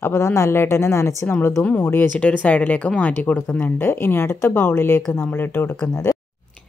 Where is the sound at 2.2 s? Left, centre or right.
Centre.